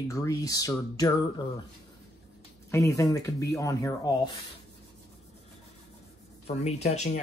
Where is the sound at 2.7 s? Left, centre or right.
Centre.